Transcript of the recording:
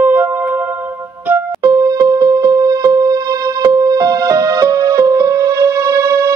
(no speech)